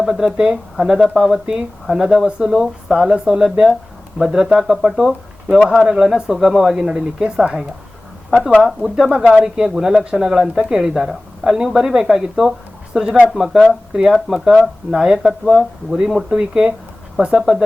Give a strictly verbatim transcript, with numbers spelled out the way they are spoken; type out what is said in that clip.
ಭದ್ರತೆ, ಹಣದ ಪಾವತಿ, ಹಣದ ವಸೂಲು, ಸಾಲ ಸೌಲಭ್ಯ, ಭದ್ರತಾ ಕಪ್ಪಟು, ವ್ಯವಹಾರಗಳನ್ನು ಸುಗಮವಾಗಿ ನಡೀಲಿಕ್ಕೆ ಸಹಾಯ. ಅಥವಾ ಉದ್ಯಮಗಾರಿಕೆಯ ಗುಣಲಕ್ಷಣಗಳಂತ ಕೇಳಿದ್ದಾರೆ. ಅಲ್ಲಿ ನೀವು ಬರಿಬೇಕಾಗಿತ್ತು ಸೃಜನಾತ್ಮಕ, ಕ್ರಿಯಾತ್ಮಕ, ನಾಯಕತ್ವ, ಗುರಿ ಮುಟ್ಟುವಿಕೆ, ಹೊಸ ಪದ್ಧತಿ.